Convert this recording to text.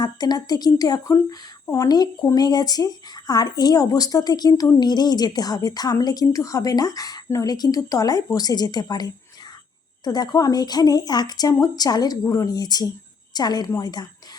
নাড়তে নাড়তে কিন্তু এখন অনেক কমে গেছে। আর এই অবস্থাতে কিন্তু নেড়েই যেতে হবে, থামলে কিন্তু হবে না, নইলে কিন্তু তলায় বসে যেতে পারে। তো দেখো আমি এখানে 1 চামচ চালের গুঁড়ো নিয়েছি, চালের ময়দা।